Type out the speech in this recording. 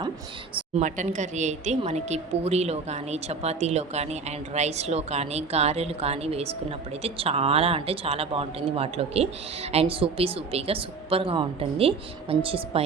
Mutton curry అయితే మనకి పూరీలో కానీ, చపాతీలో కానీ అండ్ రైస్లో కానీ, గారెలు కానీ వేసుకున్నప్పుడైతే చాలా అంటే చాలా బాగుంటుంది వాటిలోకి. అండ్ సూపీ సూపీగా సూపర్గా ఉంటుంది. మంచి.